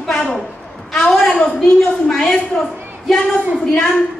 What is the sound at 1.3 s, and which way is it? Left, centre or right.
A woman's voice, centre.